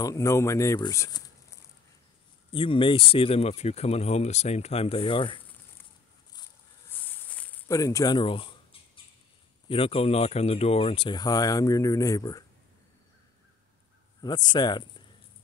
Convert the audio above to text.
Don't know my neighbors. You may see them if you're coming home the same time they are. But in general, you don't go knock on the door and say, "Hi, I'm your new neighbor." And that's sad.